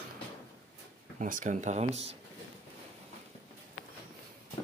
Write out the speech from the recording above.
Масканы тағамыз.